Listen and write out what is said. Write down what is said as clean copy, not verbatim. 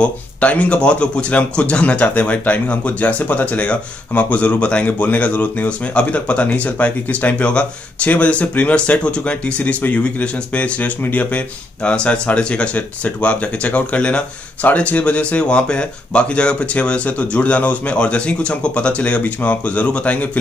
Timing का बहुत लोग पूछ रहे हैं, हम खुद जानना चाहते हैं भाई टाइमिंग, हमको जैसे पता चलेगा हम आपको जरूर बताएंगे, बोलने का जरूरत नहीं उसमें। अभी तक पता नहीं चल पाया कि किस टाइम पे होगा। 6 बजे से प्रीमियर सेट हो चुका है टी सीरीज पे, यूवी क्रिएशंस पे, श्रेष्ठ मीडिया पे, शायद 6:30 का सेट हुआ, आप जाके चेकआउट कर लेना। 6:30 बजे से वहां पे है, बाकी जगह पे 6 बजे से, तो जुड़ जाना उसमें। और जैसे ही कुछ हमको पता चलेगा बीच में हम आपको जरूर बताएंगे।